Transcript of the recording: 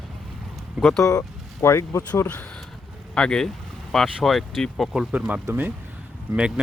গত কয়েক বছর আগে পাশ হওয়া একটি প্রকল্পের মাধ্যমে মেঘনা।